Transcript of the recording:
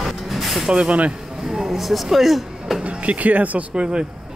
O que você tá levando aí? Essas coisas. O que que é essas coisas aí?